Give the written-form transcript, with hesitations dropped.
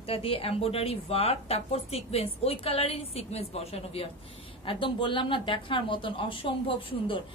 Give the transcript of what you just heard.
দিয়ে embroidery work, তারপর sequence, ওই কালারেরই সিকোয়েন্স বসানো ভিউয়ার্স। একদম বললাম না, দেখার মতন অসম্ভব সুন্দর।